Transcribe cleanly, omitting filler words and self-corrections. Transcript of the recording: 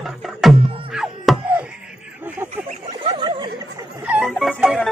எல்லாம் சிரிக்கிறாங்க.